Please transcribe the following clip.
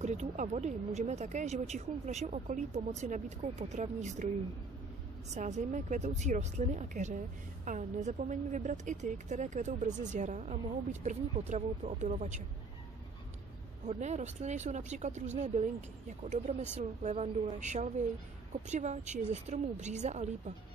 Krytů a vody můžeme také živočichům v našem okolí pomoci nabídkou potravních zdrojů. Sázejme kvetoucí rostliny a keře a nezapomeňme vybrat i ty, které kvetou brzy z jara a mohou být první potravou pro opylovače. Vhodné rostliny jsou například různé bylinky, jako dobromysl, levandule, šalvěj, kopřiva či ze stromů bříza a lípa.